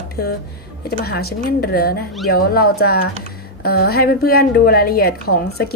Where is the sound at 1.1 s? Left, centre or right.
Left.